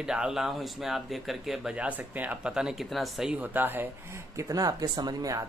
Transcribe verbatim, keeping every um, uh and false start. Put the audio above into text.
डाल रहा हूँ, इसमें आप देख करके बजा सकते हैं। अब पता नहीं कितना सही होता है, कितना आपके समझ में आता।